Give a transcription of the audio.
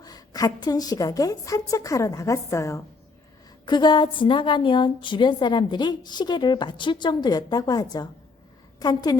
같은 시각에 산책하러 나갔어요. 그가 지나가면 주변 사람들이 시계를 맞출 정도였다고 하죠. 칸트는